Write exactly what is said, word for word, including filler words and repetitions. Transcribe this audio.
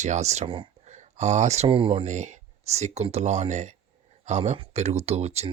ఆశ్రమం. ఆ ఆశ్రమంలోనే శకుంతల అనే ఆమె పెరుగుతూ వచ్చింది.